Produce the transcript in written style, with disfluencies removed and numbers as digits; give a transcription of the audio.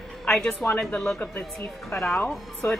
I just wanted the look of the teeth cut out. So